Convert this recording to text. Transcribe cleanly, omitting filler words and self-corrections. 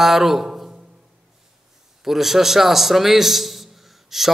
Purusasya asrame.